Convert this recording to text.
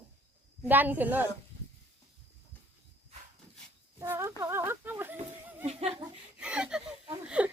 ดันขึ้นเลย เอาเอาเอาเอา